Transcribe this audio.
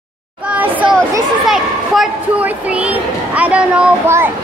Guys, so this is like part 2 or 3. I don't know, but.